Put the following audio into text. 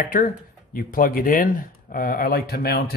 You plug it in. I like to mount